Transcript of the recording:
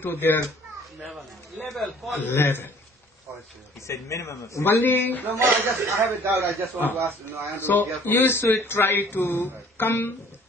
To their level. He said minimum of Only No, I have a doubt. I just want to ask. I want to hear from so you should try to come.